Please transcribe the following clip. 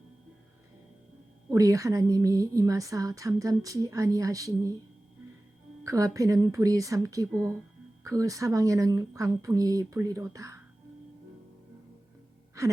우리 하나님이 임하사 잠잠치 아니하시니 그 앞에는 불이 삼키고 그 사방에는 광풍이 불리로다.